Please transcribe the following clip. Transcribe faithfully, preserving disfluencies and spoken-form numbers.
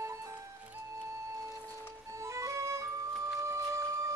(no speech)